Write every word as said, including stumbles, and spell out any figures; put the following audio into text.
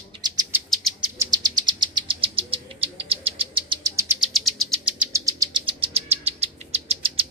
(no speech)